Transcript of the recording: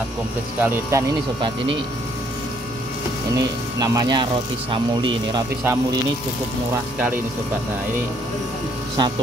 Komplit sekali. Dan ini sobat, ini namanya roti samuli. Ini roti samuli ini cukup murah sekali ini sobat. Nah, ini satu